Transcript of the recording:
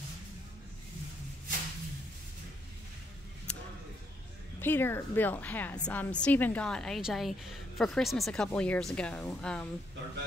Peterbilt hats. Stephen got AJ for Christmas a couple years ago.